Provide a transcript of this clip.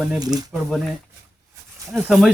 બને, બ્રિજ પણ બને અને સમય.